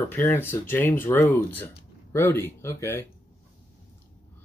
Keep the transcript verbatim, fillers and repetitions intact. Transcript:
Appearance of James Rhodes. Rhodey, okay.